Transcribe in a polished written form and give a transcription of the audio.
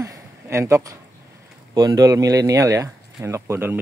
Entok bondol milenial ya, entok bondol.